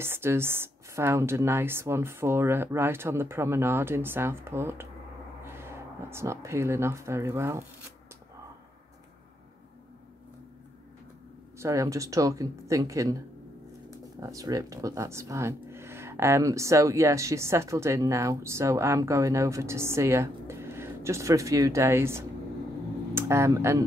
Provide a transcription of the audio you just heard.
Sister's found a nice one for her right on the promenade in Southport. That's not peeling off very well. Sorry, I'm just talking, thinking that's ripped, but that's fine. So yeah, she's settled in now, so I'm going over to see her just for a few days. And